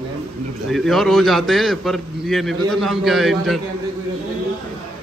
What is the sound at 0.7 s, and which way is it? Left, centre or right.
A man's voice, centre.